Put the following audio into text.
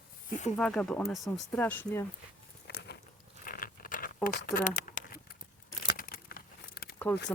I uwaga, bo one są strasznie ostre. Kolce.